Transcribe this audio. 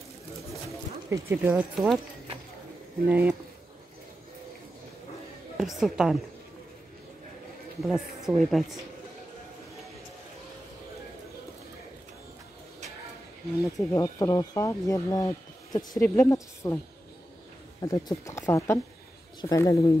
فين تيبيعوا التواب هنايا درب السلطان بلاصة الصويبات. هنا تيبيعوا الطروفه ديال تتشري بلا ما تفصلي. هذا توب قفاطن، شوف على لوين.